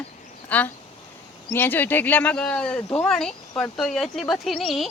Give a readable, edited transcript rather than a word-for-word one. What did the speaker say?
આ ત્યાં જો ઢગલામાં ધોવાણી, પણ તો એટલી બધી નહીં.